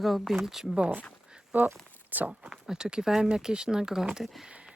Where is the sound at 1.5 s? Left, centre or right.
Right.